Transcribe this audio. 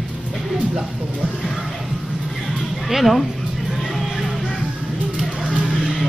Ba't walang black to ba? Yan o.